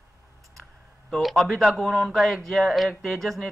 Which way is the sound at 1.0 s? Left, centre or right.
Centre.